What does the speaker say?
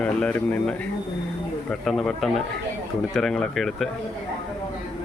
എല്ലാവരും നിന്ന് പെട്ടെന്ന് പെട്ടെന്ന് തുണിത്തരങ്ങളൊക്കെ എടുത്ത്.